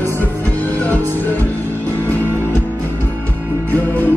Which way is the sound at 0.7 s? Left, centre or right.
Left.